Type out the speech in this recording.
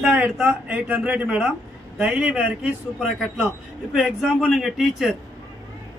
எடுத்தால் 800 madam. Daily வேர்க்கு சூப்பராக கட்டலாம். இப்போ எக்ஸாம்பிள் நீங்கள் டீச்சர்.